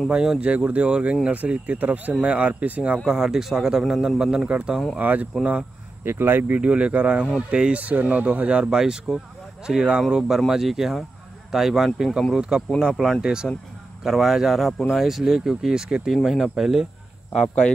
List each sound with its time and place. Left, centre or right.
0.1 s speech: centre
0.4 s speech: right
3.1 s speech: centre; by 5.3 s right
5.4 s speech: centre
6.0 s speech: right
6.5 s speech: right
14.0 s speech: centre
16.1 s speech: centre